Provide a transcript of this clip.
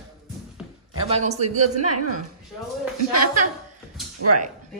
Everybody gonna sleep good tonight, huh? Sure will. Shower. Right.